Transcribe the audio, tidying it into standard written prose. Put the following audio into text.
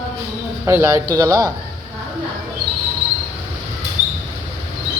আরে লাইট তো জ্বালা।